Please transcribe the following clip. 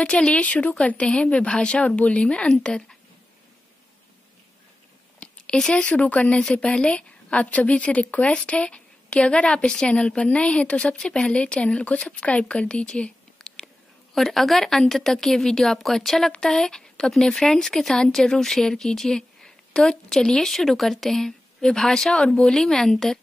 तो चलिए शुरू करते हैं विभाषा और बोली में अंतर। इसे शुरू करने से पहले आप सभी से रिक्वेस्ट है कि अगर आप इस चैनल पर नए हैं तो सबसे पहले चैनल को सब्सक्राइब कर दीजिए और अगर अंत तक ये वीडियो आपको अच्छा लगता है तो अपने फ्रेंड्स के साथ जरूर शेयर कीजिए। तो चलिए शुरू करते हैं। विभाषा और बोली में अंतर।